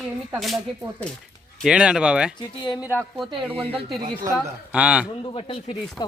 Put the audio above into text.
ఏమి తగలకపోతే. ఏంటంటే బాబాయ్? చీటీ ఏమి రాకపోతే 700 తిరిగిస్తా. రెండు బట్టలు ఫ్రీ ఇస్తా.